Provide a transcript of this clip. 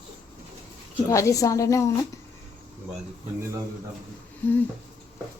भाजी सांडने होणं. भाजी पण.